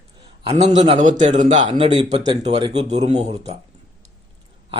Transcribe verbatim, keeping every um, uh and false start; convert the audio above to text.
ಹನ್ನೊಂದು ನಲವತ್ತೆರಡರಿಂದ ಹನ್ನೆರಡು ಇಪ್ಪತ್ತೆಂಟುವರೆಗೂ ದುರ್ಮುಹೂರ್ತ.